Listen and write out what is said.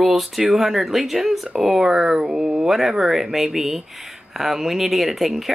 Rules 200 Legions or whatever it may be. We need to get it taken care